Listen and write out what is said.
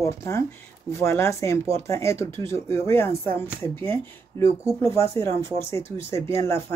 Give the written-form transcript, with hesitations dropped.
Important. Voilà, c'est important. Être toujours heureux ensemble, c'est bien. Le couple va se renforcer, tout, c'est bien la famille.